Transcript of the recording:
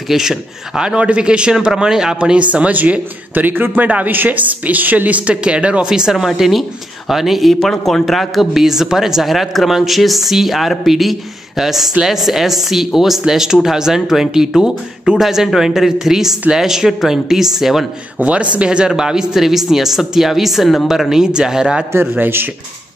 આ નોટિફિકેશન પ્રમાણે આપણે સમજીએ તો રિક્રુટમેન્ટ આવી છે specialist cadre officer માટેની અને એ પણ કોન્ટ્રાક્ટ બેઝ પર. જાહેરાત ક્રમાંક છે CRPD/SCO/2022 2023/27. વર્ષ 2022-23ની 27 નંબરની જાહેરાત રહેશે.